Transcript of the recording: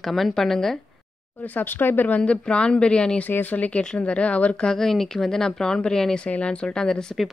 Comment பண்ணுங்கள். ஒரு subscriber வந்து ப்ரான் பிரியாணி செய்ய சொல்லி கேட்டிருந்தாரு. அவருக்காக இன்றைக்கி வந்து நான் ப்ரான் பிரியாணி செய்யலான்னு சொல்லிட்டு அந்த ரெசிபி.